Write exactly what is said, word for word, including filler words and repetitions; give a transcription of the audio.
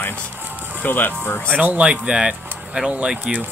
Kill that first. I don't like that. I don't like you.